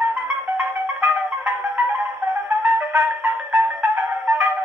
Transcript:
(no speech)